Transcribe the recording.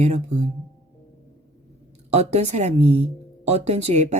여러분, 어떤 사람이 어떤 죄에